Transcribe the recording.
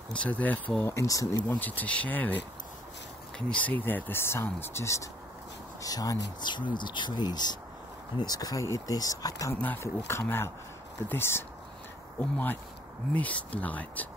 And so therefore instantly wanted to share it. Can you see there, the sun's just shining through the trees, and it's created this, I don't know if it will come out, but this almighty mist light.